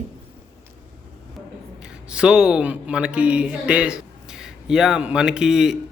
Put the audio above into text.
So మనకి మనకి.